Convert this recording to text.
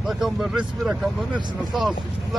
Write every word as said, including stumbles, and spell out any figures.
Rakamları, resmi rakamların hepsine sağ olsun.